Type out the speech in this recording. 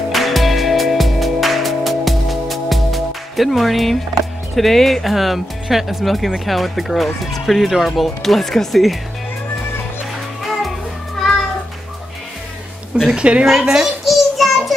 Good morning. Today, Trent is milking the cow with the girls. It's pretty adorable. Let's go see. Is the kitty right there?